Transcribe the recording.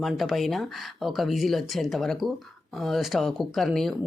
మంట పైన ఒక విజిల్ వచ్చేంత వరకు స్టవ్ కుక్కర్ని.